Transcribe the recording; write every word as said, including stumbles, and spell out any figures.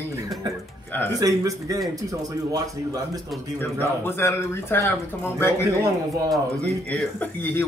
Boy. He said he missed the game too, so he was watching. He was like, I missed those games. What's out of the retirement? Come on back in. He won't fall out. Yeah, yeah.